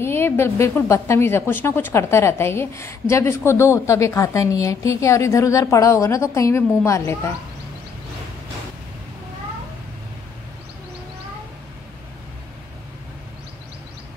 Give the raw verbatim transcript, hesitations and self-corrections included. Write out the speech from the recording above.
ये बिल, बिल्कुल बदतमीज़ है, कुछ ना कुछ करता रहता है ये। जब इसको दो तब ये खाता नहीं है, ठीक है, और इधर उधर पड़ा होगा ना तो कहीं भी मुंह मार लेता है।